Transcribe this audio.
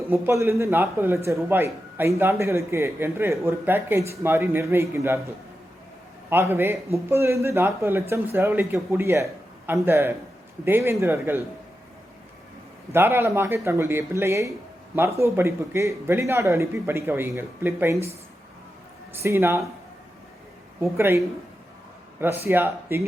30லிருந்து 40 லட்சம் ரூபாய் 5 ஆண்டுகளுக்கு என்று ஒரு பேக்கேஜ் மாதிரி நிர்ணயிக்கின்றார்கள். ஆகவே 30லிருந்து 40 லட்சம் செலவழிக்கக்கூடிய அந்த தேவேந்திரர்கள் தாராளமாக தங்களுடைய பிள்ளையை மருத்துவ படிப்புக்கு வெளிநாடு அனுப்பி படிக்க வையுங்கள். பிலிப்பைன்ஸ், சீனா, உக்ரைன், ரஷ்யா,